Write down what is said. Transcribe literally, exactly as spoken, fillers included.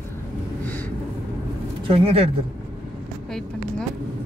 So இங்கே எடுத்துரு. Wait பண்ணுங்க.